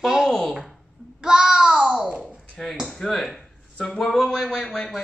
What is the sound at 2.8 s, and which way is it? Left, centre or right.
Speech, centre.